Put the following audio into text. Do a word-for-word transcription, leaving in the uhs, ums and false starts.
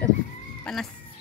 Panas.